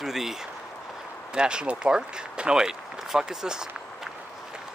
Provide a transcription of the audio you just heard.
Through the national park? No, wait, what the fuck is this?